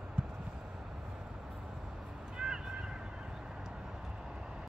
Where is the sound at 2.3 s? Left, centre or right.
Centre.